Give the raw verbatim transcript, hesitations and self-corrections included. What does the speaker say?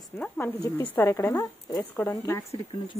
మనకి జిప్ ఇస్తారు ఎక్కడైనా వేసుకోవడానికి? బ్యాక్ సైడ్ ఇక్కడ నుంచి.